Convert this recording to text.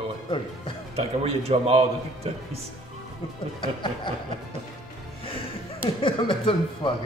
Ok. Tant que moi, il est déjà mort depuis que t'as mis ça. Mettre une forêt.